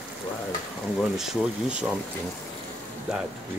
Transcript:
Well, I'm going to show you something that we